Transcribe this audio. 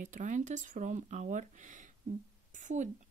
Nutrients from our food.